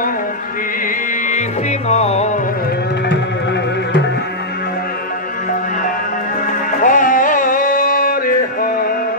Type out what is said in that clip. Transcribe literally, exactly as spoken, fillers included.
Krishna Hare.